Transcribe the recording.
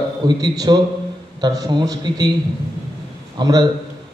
ঐতিহ্য, তার সংস্কৃতি আমরা।